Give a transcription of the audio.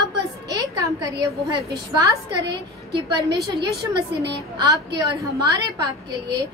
आप बस एक काम करिए, वो है विश्वास करें कि परमेश्वर यीशु मसीह ने आपके और हमारे पाप के लिए।